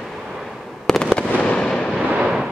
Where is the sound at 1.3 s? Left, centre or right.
Left.